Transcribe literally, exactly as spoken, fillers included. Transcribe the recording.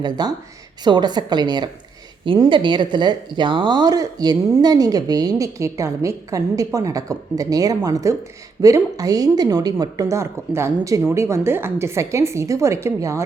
தான் சோடசக்கலை நேரம். இந்த நேரத்தில் யார் என்ன நீங்கள் வேண்டி கேட்டாலுமே கண்டிப்பாக நடக்கும். இந்த நேரமானது வெறும் ஐந்து நொடி மட்டும்தான் இருக்கும். இந்த அஞ்சு நொடி வந்து அஞ்சு செகண்ட்ஸ் இது வரைக்கும் யார்.